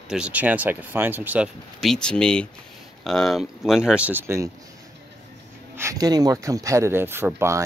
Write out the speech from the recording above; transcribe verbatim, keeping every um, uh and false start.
There's a chance I could find some stuff. Beats me. Um, Lyndhurst has been getting more competitive for buying.